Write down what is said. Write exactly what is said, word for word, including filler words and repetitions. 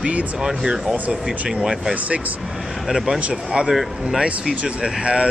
Speeds on here, also featuring Wi-Fi six and a bunch of other nice features it has.